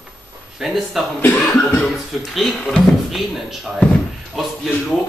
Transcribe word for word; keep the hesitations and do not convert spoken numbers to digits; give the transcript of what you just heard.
Wenn es darum geht, ob wir uns für Krieg oder für Frieden entscheiden, aus biologischen